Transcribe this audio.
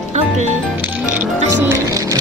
Oke, makasih.